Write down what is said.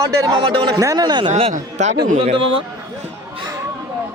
না না না না না, তা বলবো কেন? মামা।